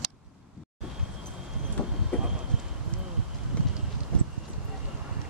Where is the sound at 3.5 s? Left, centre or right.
Left.